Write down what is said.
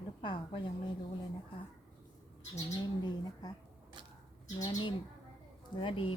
หรือเปล่าก็ยังไม่รู้เลยนะคะ เหรียญนิ่มดีนะคะ เนื้อนิ่ม เนื้อดี